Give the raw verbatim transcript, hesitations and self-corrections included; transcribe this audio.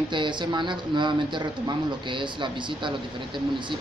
Semana nuevamente retomamos lo que es la visita a los diferentes municipios.